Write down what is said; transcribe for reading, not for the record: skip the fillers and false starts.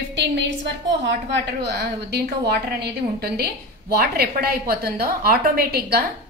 15 minutes వరకు hot water, దీంట్లో water అనేది ఉంటుంది. వాటర్ ఎప్పుడు అయిపోతుందో ఆటోమేటిక్గా.